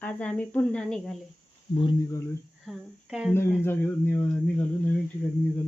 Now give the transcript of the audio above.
आज आम्ही पुन्हा निघालोय. भूर निघालोय. हां, काय? नवीन जागेवर निघालो, नवीन ठिकाणी निघालो.